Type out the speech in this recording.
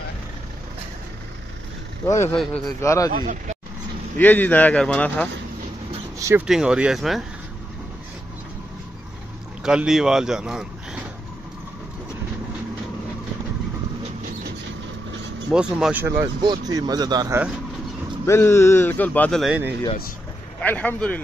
ओए होए होए गारा जी। ये जी नया घर बना था, शिफ्टिंग हो रही है इसमें। कल्लीवाल जाना। मौसम माशाल्लाह बहुत ही मज़ेदार है, बिल्कुल बादल है ही नहीं जी आज, अल्हम्दुलिल्लाह।